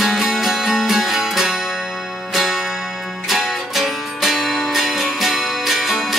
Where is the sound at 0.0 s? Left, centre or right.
Centre.